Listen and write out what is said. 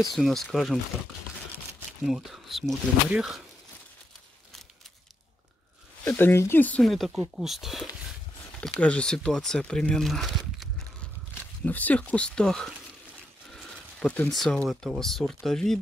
Скажем так. Вот, смотрим орех. Это не единственный такой куст. Такая же ситуация примерно на всех кустах. Потенциал этого сорта видно.